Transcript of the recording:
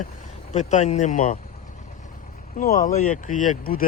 Питань нема. Ну, але як буде.